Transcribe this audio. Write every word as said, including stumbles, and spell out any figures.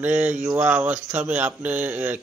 युवा अवस्था में आपने।